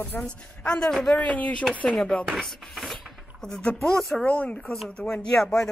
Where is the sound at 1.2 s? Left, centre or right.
Left.